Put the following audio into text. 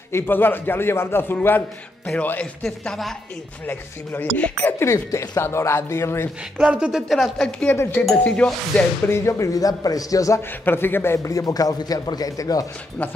Y pues bueno, ya lo llevaron a su lugar, pero este estaba inflexible. Oye, qué tristeza, Doradirris. Claro, tú te enteraste aquí en el chismecillo de Brillo, mi vida preciosa. Pero sígueme en Brillo Moncada Oficial porque ahí tengo una